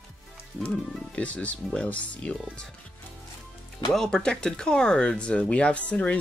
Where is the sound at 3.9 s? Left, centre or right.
Centre.